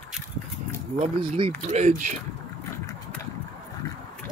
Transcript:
Lover's Leap Bridge.